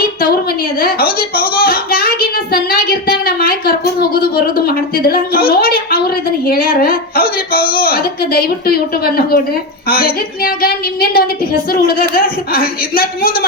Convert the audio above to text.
ತವ್ರ ಮನಿ ಅದ. ಹೌದ್ರಿಪ್ಪ, ಹೌದು. ಹಂಗಾಗಿ ನಾ ಸಣ್ಣಾಗಿರ್ತಾಗ ನಮ್ಮ ಮಾಯಿ ಕರ್ಕೊಂಡ್ ಹೋಗುದು ಬರೋದು ಮಾಡ್ತಿದ್ದಳ. ಹಂಗ ನೋಡಿ ಅವ್ರ ಇದನ್ನ ಹೇಳ್ಯಾರ. ಹೌದ್ರಿಪ್ಪ, ಹೌದು. ಅದಕ್ಕ ದಯವಿಟ್ಟು ಯೂಟ್ಯೂಬ್ ಅನ್ನ ಕೊಡ್ರಿ. ಜಗತ್ನ್ಯಾಗ ನಿಮ್ಮಿಂದ ಒಂದಿಟ್ಟು ಹೆಸರು ಉಳ್ದದ. ಇದನ್ನ ಮುಂದೆ.